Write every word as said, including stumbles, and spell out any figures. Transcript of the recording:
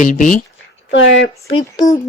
Will be For people.